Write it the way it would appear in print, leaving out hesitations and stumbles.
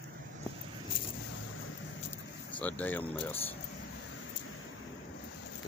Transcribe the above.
It's a damn mess.